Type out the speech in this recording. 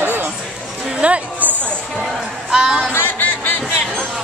Nuts.